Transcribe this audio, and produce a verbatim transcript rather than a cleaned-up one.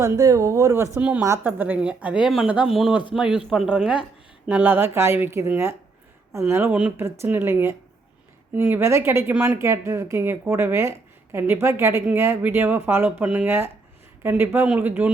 வந்து ஒவ்வொரு வருஷமும் மாற்றுறது இல்லைங்க. அதே மண் தான் மூணு வருஷமாக யூஸ் பண்ணுறோங்க. நல்லா தான் காய வைக்கிதுங்க. அதனால ஒன்றும் பிரச்சனை இல்லைங்க. நீங்கள் விதை கிடைக்குமான்னு கேட்டுருக்கீங்க கூடவே. கண்டிப்பாக கிடைக்குங்க. வீடியோவை ஃபாலோ பண்ணுங்கள். கண்டிப்பாக உங்களுக்கு ஜூன்.